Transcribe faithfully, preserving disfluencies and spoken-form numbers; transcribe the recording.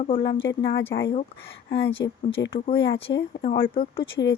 বললাম যে না, যাই হোক, যে যেটুকুই আছে অল্প একটু ছিঁড়ে।